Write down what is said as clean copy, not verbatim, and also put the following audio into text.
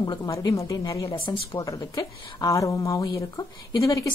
உங்களுக்கு மறுபடியும் மறுபடியும் நிறைய லெசன்ஸ் போடுறதுக்கு ஆர்வமாகவும் இருக்கும். இது வரைக்கும்.